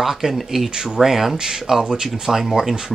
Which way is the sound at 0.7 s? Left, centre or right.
Right.